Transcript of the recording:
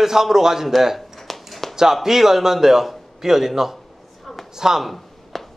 3으로 가진대. 자, B가 얼만데요? B 어딨노? 3. 3.